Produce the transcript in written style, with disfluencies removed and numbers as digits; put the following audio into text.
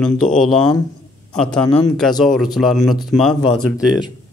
Olan atanın qəza oruclarını tutmaq vacibdir.